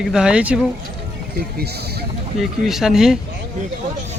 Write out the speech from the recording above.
1.10 यायची भाऊ? 21. 21. आणि हे?